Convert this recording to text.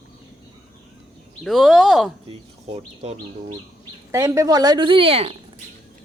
ดู ที่โคนต้นดู เต็มไปหมดเลยดูสิเนี่ย